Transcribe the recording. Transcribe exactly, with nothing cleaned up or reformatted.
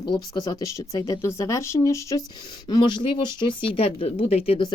Було б сказати, що це йде до завершення щось. Можливо, щось йде, до- буде йти до.